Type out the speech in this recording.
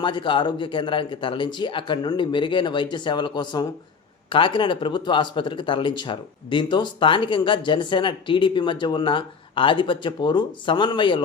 సామాజిక ఆరోగ్య కేంద్రానికి తరలించి అక్కడి నుండి మెరుగైన వైద్య సేవల కోసం కాకినాడ ప్రభుత్వ ఆసుపత్రికి తరలించారు. దీంతో స్థానికంగా జనసేన, టీడీపీ మధ్య ఉన్న ఆధిపత్య పోరు, సమన్వయ.